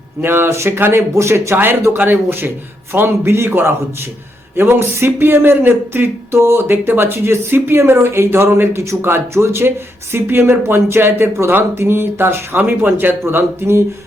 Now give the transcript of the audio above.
সেখানে বসে চায়ের দোকানে বসে ফর্ম বিলি করা হচ্ছে। এবং সিপিএমের নেতৃত্ব দেখতে পাচ্ছি যে সিপিএমেরও এই ধরনের কিছু কাজ চলছে। সিপিএমের পঞ্চায়েতের প্রধান, তিনি তার স্বামী পঞ্চায়েত প্রধান, তিনি